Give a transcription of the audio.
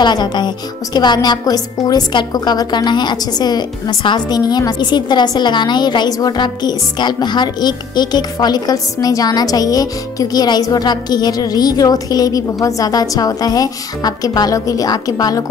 चला जाता है। उसके बाद में आपको इस पूरे स्कैल्प को कवर करना है, अच्छे से मसाज देनी है, इसी तरह से लगाना है। ये राइस वाटर आपकी स्कैल्प में हर एक एक फॉलिकल्स में जाना चाहिए, क्योंकि ये राइस वाटर आपकी हेयर रीग्रोथ के लिए भी बहुत ज़्यादा अच्छा होता है, आपके बालों के लिए, आपके बालों को।